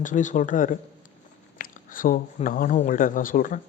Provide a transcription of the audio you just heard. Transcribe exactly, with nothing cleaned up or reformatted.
சொல்லி சொல்கிறாரு. ஸோ நானும் உங்கள்கிட்ட அதான் சொல்கிறேன்.